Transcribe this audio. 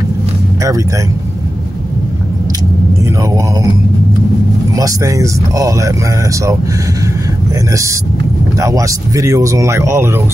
Everything. You know, Mustangs, all that, man. So, and it's, I watched videos on like all of those.